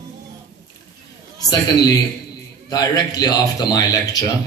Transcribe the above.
Secondly, directly after my lecture,